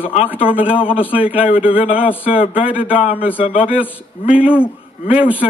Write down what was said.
Achter Merel van der Streek krijgen we de winnares bij de dames en dat is Milou Meeuwsen.